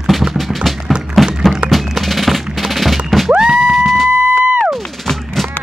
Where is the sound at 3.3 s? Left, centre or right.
Right.